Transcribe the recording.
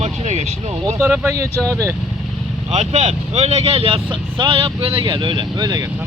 Makine geçti, ne oldu? O tarafa geç abi. Alper öyle gel ya. Sağ yap, böyle gel, öyle. Öyle gel.